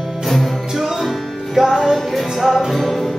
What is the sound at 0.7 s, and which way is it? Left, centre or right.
Music, centre.